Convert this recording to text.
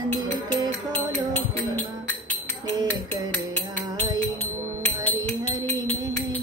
मंदिर के खोलो की माँ लेकर आई हूँ हरी हरी मेहंदी।